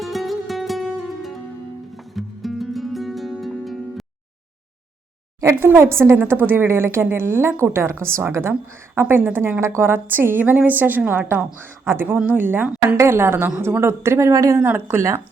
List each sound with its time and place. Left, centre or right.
0.0 s music: centre
5.5 s a woman's voice: right
14.6 s a woman's voice: right